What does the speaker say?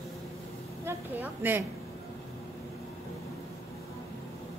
이렇게요? 네.